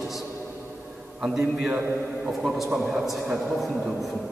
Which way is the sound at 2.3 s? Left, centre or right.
Centre.